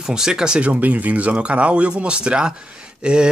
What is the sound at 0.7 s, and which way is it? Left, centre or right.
Speech, right.